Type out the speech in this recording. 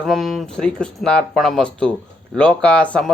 శ్రీకృష్ణార్పణమస్తు. లోకా.